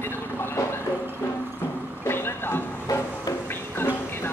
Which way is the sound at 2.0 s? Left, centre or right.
Left.